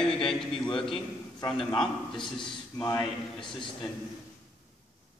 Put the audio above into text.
We're going to be working from the mount. This is my assistant.